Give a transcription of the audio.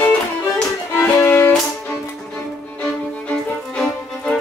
(no speech)